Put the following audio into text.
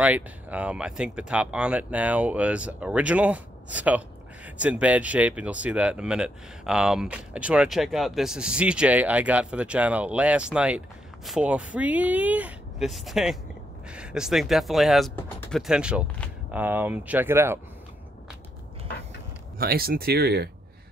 Right, I think the top on it now is original, so it's in bad shape, and you'll see that in a minute. I just want to check out this ZJ I got for the channel last night for free. This thing definitely has potential. Check it out. Nice interior.